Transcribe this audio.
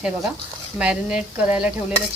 हे बघा, मॅरिनेट करायला ठेवलेलं.